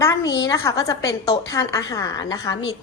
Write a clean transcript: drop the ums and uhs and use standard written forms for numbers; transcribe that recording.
ด้านนี้นะคะก็จะเป็นโต๊ะทานอาหารนะคะ มี